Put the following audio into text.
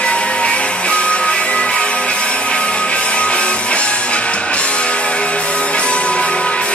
(no speech)